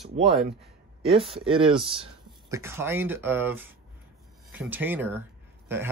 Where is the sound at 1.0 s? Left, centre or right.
Centre.